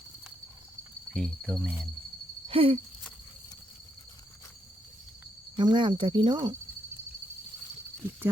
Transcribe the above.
พี่ตัวแมน งามๆจ้ะพี่น้อง อีกจ้